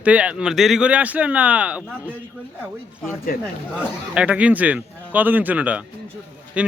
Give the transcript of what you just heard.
মানে দেরি করে আসলেন না? একটা কিনছেন? কত কিনছেন ওটা?